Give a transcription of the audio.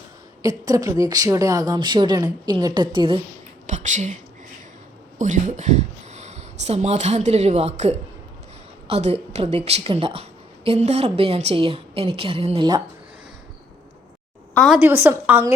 എത്ര പ്രതീക്ഷയോടെ ആകാംക്ഷയോടെയാണ് ഇങ്ങോട്ടെത്തിയത്. പക്ഷേ ഒരു സമാധാനത്തിലൊരു വാക്ക് അത് പ്രതീക്ഷിക്കണ്ട. എന്താ റബ്ബേ ഞാൻ ചെയ്യുക, എനിക്കറിയുന്നില്ല. ആ ദിവസം അങ്ങനെ.